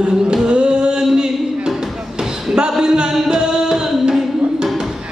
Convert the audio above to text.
Burning, Babylon burning.